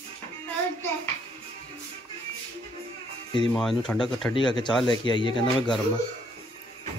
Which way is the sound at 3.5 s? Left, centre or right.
Centre.